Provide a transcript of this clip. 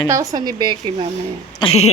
1,000 ni Becky mamaya.